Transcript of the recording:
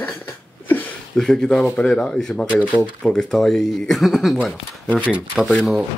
Es que he quitado la papelera y se me ha caído todo porque estaba ahí. Bueno, en fin, está todo lleno.